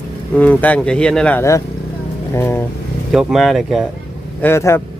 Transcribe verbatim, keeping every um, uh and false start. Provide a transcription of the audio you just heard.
อืมตั้งใจเฮียนนั่นล่ะนะ เออจบมาแล้วก็เออถ้า